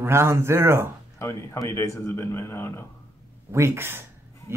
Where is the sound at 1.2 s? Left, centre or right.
Left.